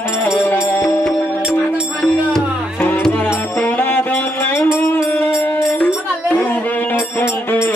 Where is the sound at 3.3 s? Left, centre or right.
Left.